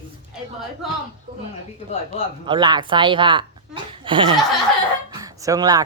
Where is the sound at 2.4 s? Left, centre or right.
Centre.